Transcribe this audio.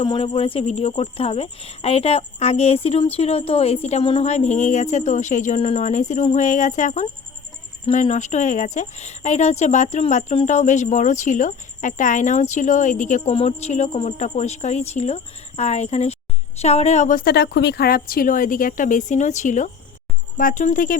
মনে পড়েছে ভিডিও করতে হবে। আর এটা আগে এসি রুম ছিল, তো এসিটা মনে হয় ভেঙে গেছে, তো সেই জন্য non AC room হয়ে গেছে এখন, মানে নষ্ট হয়ে গেছে। আর এটা হচ্ছে বাথরুম, বাথরুমটাও বেশ বড় ছিল, একটা আয়নাও ছিল, এদিকে কোমর ছিল, কোমরটা পরিষ্কারই ছিল। আর এখানে শাওয়ারের অবস্থাটা খুবই খারাপ ছিল, এদিকে একটা বেসিনও ছিল। বাথরুম থেকে।